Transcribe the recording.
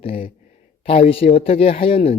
다윗이 어떻게 하였느냐?